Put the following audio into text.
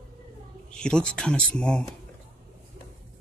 He looks kind of small.